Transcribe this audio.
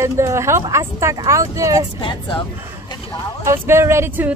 And help us stuck out there. Expensive. I was very ready to.